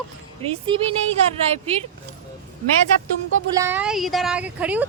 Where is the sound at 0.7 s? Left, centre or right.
Centre.